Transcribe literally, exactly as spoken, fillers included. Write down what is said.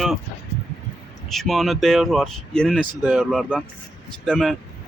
Shimano Deore var. Yeni nesil Deore'lardan. Kitleme.